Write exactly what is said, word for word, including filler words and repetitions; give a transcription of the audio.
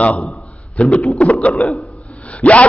फिर भी तुम कुफर कर रहे हो। या।